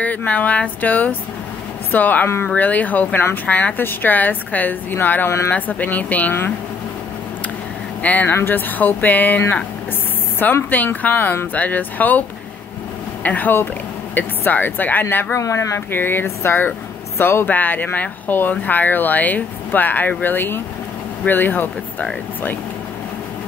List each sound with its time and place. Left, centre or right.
0.0 s speech: left
2.2 s speech: left
2.5 s speech: left
8.0 s speech: left
15.3 s speech: left
15.9 s speech: left